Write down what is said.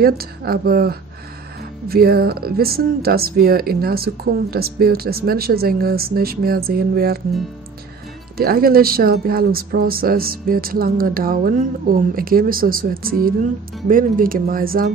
Aber wir wissen, dass wir in naher Zukunft das Bild des männlichen Sängers nicht mehr sehen werden. Der eigentliche Behandlungsprozess wird lange dauern, um Ergebnisse zu erzielen. Beten wir gemeinsam.